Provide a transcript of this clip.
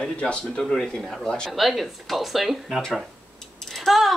Adjustment, don't do anything now, relax. My leg is pulsing. Now try. Ah!